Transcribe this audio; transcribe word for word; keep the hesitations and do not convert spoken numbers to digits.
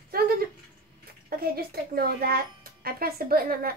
So I'm gonna, okay, just ignore that. I pressed the button on that.